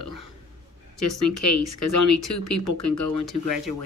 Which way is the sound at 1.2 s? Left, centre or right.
Left.